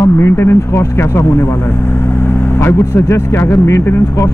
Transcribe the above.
Maintenance cost कैसा होने वाला है। I would suggest कि अगर मेंटेनेंस कॉस्ट